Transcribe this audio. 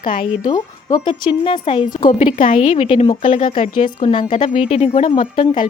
5, ఒక చిన్న సైజు కొబ్బరికాయ, వీటిని ముక్కలుగా కట్ చేసుకున్నాం కదా, వీటిని కూడా మొత్తం కలిపి.